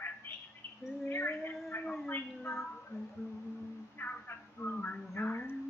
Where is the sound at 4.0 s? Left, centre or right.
Left.